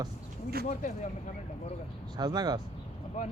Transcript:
ওই মরতে আছে আমার সামনেটা বড় গাছ। সাজনা গাছ।